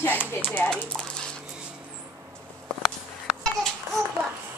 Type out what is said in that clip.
Trying to get Daddy. The school bus.